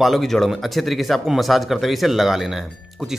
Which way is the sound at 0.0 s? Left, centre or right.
Centre.